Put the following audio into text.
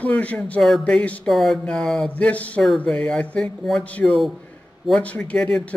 Conclusions are based on this survey. I think once we get into